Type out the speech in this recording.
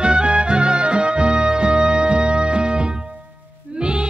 Mi.